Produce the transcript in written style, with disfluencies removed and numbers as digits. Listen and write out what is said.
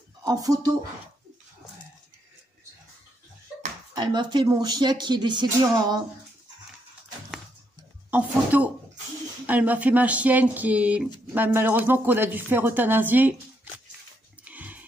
En photo. Elle m'a fait mon chien qui est décédé en photo. Elle m'a fait ma chienne qui est malheureusement qu'on a dû faire euthanasier.